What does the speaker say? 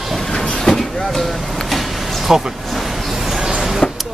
Coffee.